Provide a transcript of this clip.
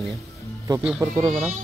टोपी ऊपर करो ज़रा।